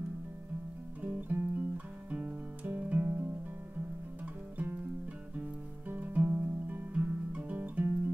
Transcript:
(no speech)